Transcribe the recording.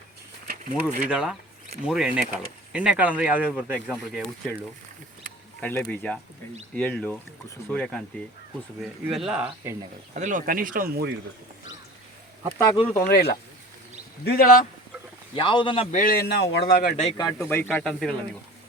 ಮೂರು ದ್ವಿದಳ, ಮೂರು ಎಣ್ಣೆಕಾಳು. ಎಣ್ಣೆಕಾಳು ಅಂದರೆ ಯಾವ್ಯಾವ್ದು ಬರುತ್ತೆ? ಎಕ್ಸಾಂಪಲ್ಗೆ ಹುಚ್ಚೆಳ್ಳು, ಕಡಲೆ ಬೀಜ, ಎಳ್ಳು, ಸೂರ್ಯಕಾಂತಿ, ಕುಸುಬೆ, ಇವೆಲ್ಲ ಎಣ್ಣೆಗಳು. ಅದರಲ್ಲಿ ಒಂದು ಕನಿಷ್ಠ ಒಂದು ಮೂರು ಇರಬೇಕು. 10 ಹಾಕಿದ್ರೂ ತೊಂದರೆ ಇಲ್ಲ. ದ್ವಿದಳ ಯಾವುದನ್ನು ಬೇಳೆಯನ್ನು ಒಡೆದಾಗ ಡೈಕಾಟು ಬೈಕಾಟ್ ಅಂತಿರಲ್ಲ ನೀವು.